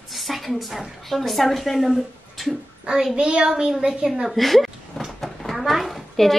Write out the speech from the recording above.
The second sandwich. Sandwich bread number 2. Mommy, video me licking the. Am I? Did you?